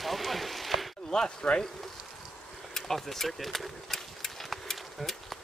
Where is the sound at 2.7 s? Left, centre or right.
Centre.